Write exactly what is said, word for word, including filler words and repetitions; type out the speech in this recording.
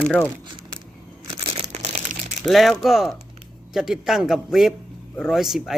รอบ แล้วก็ จะติดตั้งกับเวฟร้อยสิบไอ.